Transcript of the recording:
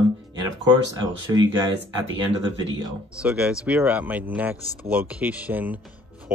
And of course, I will show you guys at the end of the video. So guys, we are at my next location.